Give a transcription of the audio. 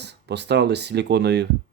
Поставили силіконові.